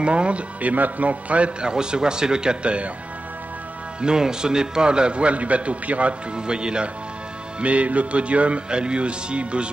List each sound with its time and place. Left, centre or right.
0.0 s a man's voice: right
4.0 s a man's voice: centre; by 6.1 s right
6.3 s a man's voice: right
7.6 s a man's voice: right